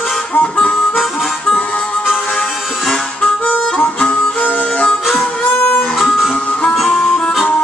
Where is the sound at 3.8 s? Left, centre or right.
Left.